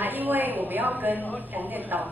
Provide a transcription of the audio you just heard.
因为我们要跟黄电导。